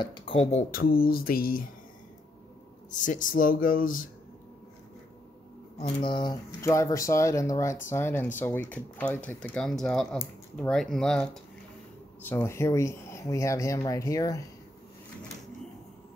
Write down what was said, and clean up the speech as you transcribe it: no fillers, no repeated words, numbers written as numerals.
The Kobalt Tools, the 6 logos on the driver's side and the right side, and so we could probably take the guns out of the right and left. So here we have him right here.